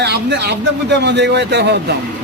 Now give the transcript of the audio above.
আপনি বুঝতে আমাদের দাম।